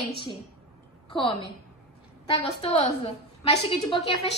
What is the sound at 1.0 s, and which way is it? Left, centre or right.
A woman's voice, centre.